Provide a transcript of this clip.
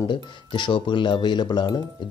ഇത് ഷോപ്പുകളിൽ അവൈലബിൾ ആണ്.